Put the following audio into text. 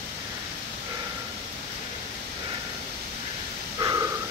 (no speech)